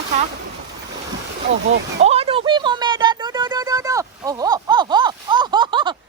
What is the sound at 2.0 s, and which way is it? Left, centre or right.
Music, centre.